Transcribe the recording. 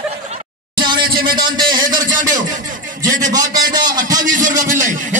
هاڻي اچي ميدان تي حيدر چانڊيو، جنهن تي باقاعده 2800 رپيا بل آهي.